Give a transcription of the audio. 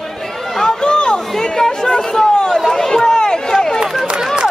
¡A vos! ¡Se cayó sola, juez!